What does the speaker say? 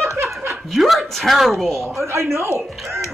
You're terrible. I know.